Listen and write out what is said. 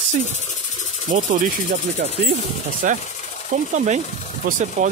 Motorista de aplicativo, tá certo? Como também você pode